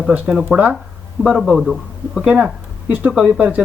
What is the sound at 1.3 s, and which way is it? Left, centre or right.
Speech, centre.